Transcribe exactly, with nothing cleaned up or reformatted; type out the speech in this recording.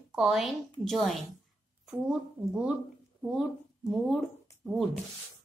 Coin, join, food, good, hood, mood, wood.